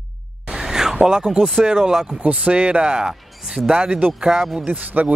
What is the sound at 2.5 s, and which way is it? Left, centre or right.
Speech, right.